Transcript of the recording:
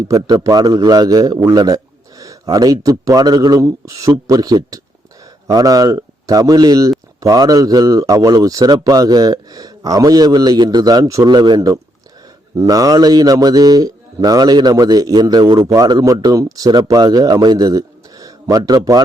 பெற்ற பாடல்களாக உள்ளன. அனைத்து பாடல்களும் சூப்பர் ஹிட். ஆனால் தமிழில் பாடல்கள் அவ்வளவு சிறப்பாக அமையவில்லை என்றுதான் சொல்ல வேண்டும். நாளை நமதே நாளை நமதே என்ற ஒரு பாடல் மட்டும் சிறப்பாக அமைந்தது. மற்ற.